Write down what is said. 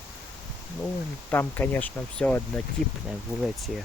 Ну, там, конечно, все однотипне, вулиці.